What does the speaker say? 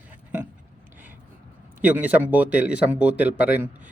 Yung isang botel, isang botel pa rin.